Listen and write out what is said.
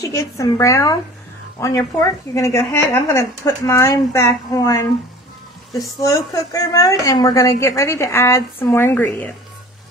You get some brown on your pork, you're going to go ahead. I'm going to put mine back on the slow cooker mode, and we're going to get ready to add some more ingredients.